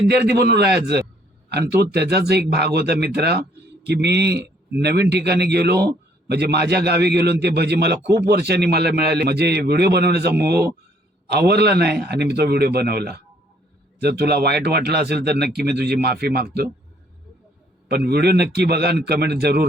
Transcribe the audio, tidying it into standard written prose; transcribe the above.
विद्यार्थी बनून राहायचं. आणि तो त्याचाच एक भाग होता मित्रा, की मी नवीन ठिकाणी गेलो, म्हणजे माझ्या गावी गेलो आणि ते भजी मला खूप वर्षांनी मला मिळाले. म्हणजे व्हिडिओ बनवण्याचा मोह आवरला नाही आणि मी तो व्हिडिओ बनवला. जर तुला वाईट वाटलं असेल तर नक्की मी तुझी माफी मागतो, पण व्हिडिओ नक्की बघा आणि कमेंट जरूर.